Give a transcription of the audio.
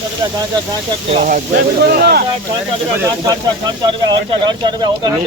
રૂપિયા 66 66 66 રૂપિયા 68 68 રૂપિયા 68 68 રૂપિયા.